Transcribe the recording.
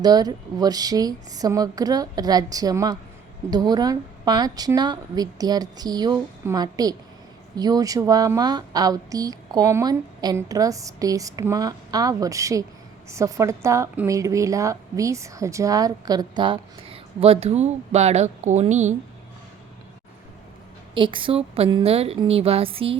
દર વર્ષે સમગ્ર રાજ્યમાં ધોરણ 5ના વિદ્યાર્થીઓ માટે યોજવામાં આવતી કોમન એન્ટ્રન્સ ટેસ્ટમાં આ વર્ષે સફળતા મેળવેલા 20,000 કરતાં વધુ બાળકોની 115 નિવાસી.